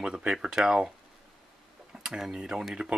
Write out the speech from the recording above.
With a paper towel, and you don't need to